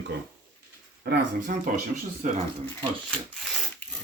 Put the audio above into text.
Razem z Antosiem, wszyscy razem. Chodźcie.